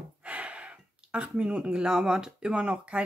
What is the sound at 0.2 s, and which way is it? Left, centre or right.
Speech, right.